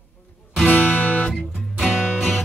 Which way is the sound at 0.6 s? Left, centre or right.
Left.